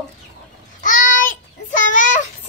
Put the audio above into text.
Ay, ¿sabes?